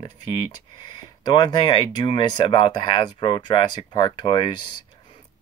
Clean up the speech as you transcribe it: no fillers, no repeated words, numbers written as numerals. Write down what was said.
The feet. The one thing I do miss about the Hasbro Jurassic Park toys